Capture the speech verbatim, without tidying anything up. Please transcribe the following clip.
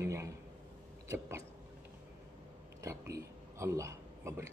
Yang cepat, tapi Allah memberikan.